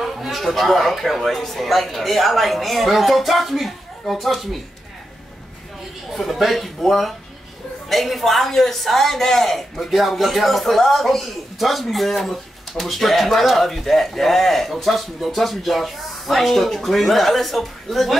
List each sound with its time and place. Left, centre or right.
0.0 s a man's voice: centre
6.1 s a man's voice: centre